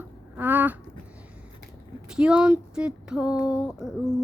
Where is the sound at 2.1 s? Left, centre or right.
Centre.